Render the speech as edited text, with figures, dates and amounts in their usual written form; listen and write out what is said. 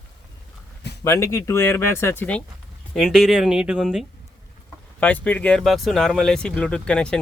బండికి two air bags వచ్చినాయి. Interior నీట్గా ఉంది. 5 speed gear box, normal AC, Bluetooth connection.